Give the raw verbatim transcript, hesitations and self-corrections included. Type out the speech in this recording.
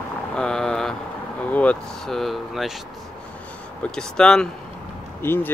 Вот, значит, Пакистан, Индия.